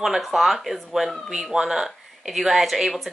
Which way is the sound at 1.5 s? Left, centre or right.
Centre.